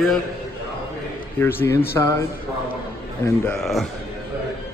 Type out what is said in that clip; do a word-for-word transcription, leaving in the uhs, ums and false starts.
Here's the inside, and uh,